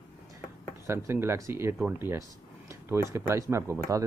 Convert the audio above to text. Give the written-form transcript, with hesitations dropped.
Samsung Galaxy A20s, तो इसके price मैं आपको बता देता।